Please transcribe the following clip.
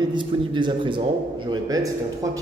Disponible dès à présent, je répète, c'est un 3